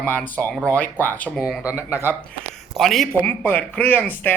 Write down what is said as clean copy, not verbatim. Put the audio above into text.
มาณ 200 กว่าชั่วโมงแล้วนะครับ ตอนนี้ผมเปิดเครื่อง stand